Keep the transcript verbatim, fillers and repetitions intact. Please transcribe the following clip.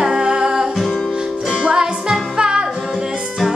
The wise men follow the star.